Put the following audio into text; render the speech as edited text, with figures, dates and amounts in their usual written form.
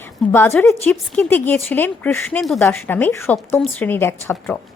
বাজারে চিপস কিনতে গিয়েছিলেন কৃষ্ণেন্দু দাস নামে সপ্তম শ্রেণীর এক ছাত্র।